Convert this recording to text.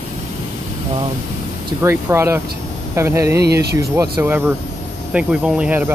It's a great product. Haven't had any issues whatsoever. I think we've only had about